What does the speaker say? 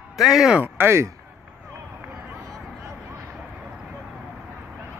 Damn. Hey.